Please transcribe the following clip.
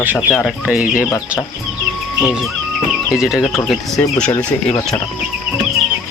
সাথে আরেকটা এই যে বাচ্চা, এই যেটাকে ঠরকাইতেছে বসে রয়েছে এই বাচ্চাটা।